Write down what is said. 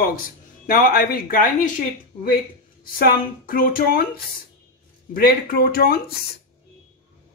Now I will garnish it with some croutons, bread croutons.